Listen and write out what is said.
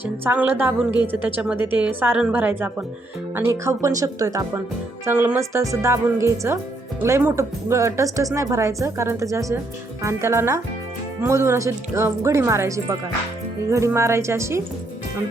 चांगलं दाबून घ्यायचं, त्याच्यामध्ये ते सारण भरायचं आपण आणि हे खाऊ पण शकतोय आपण. चांगलं मस्त असं दाबून घ्यायचं, लय मोठं टसटस नाही भरायचं, कारण त्याच्या असं आणि त्याला ना मधून अशी घडी मारायची बघा, घडी मारायची अशी. आणि.